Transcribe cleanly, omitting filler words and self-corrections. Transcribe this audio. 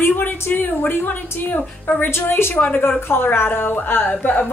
Do you want to do? What do you want to do? Originally, she wanted to go to Colorado, but